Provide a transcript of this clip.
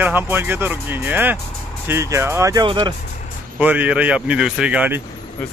अगर हम पहुंच गए तो रुकेंगे, हैं? ठीक है, आ जाओ उधर। और ये रही अपनी दूसरी गाड़ी।